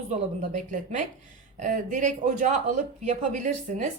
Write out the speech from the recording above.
Buzdolabında bekletmek. Direkt ocağa alıp yapabilirsiniz.